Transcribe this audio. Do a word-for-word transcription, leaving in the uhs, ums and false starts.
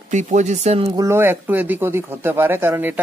প্রিপোজিশনগুলো একটু এদিক ওদিক হতে পারে, কারণ এটা।